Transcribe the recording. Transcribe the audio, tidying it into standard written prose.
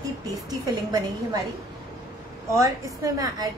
Tasty filling बनेगी हमारी। और इसमें मैं ऐड